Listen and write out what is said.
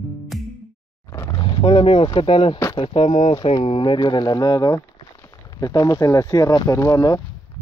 Hola amigos, ¿qué tal? Estamos en medio de la nada. Estamos en la sierra peruana.